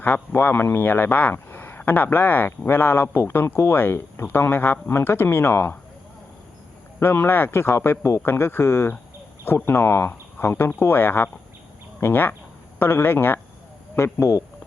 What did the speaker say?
ครับว่ามันมีอะไรบ้าง อันดับแรกเวลาเราปลูกต้นกล้วยถูกต้องไหมครับ มันก็จะมีหน่อ เริ่มแรกที่เขาไปปลูกกันก็คือ ขุดหน่อของต้นกล้วยอะครับ อย่างเงี้ยต้นเล็กๆอย่างเงี้ย ไปปลูก